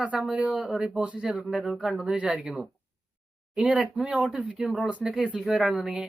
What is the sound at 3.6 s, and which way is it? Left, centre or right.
Speech, right.